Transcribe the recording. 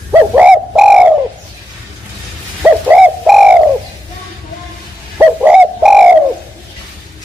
(no speech)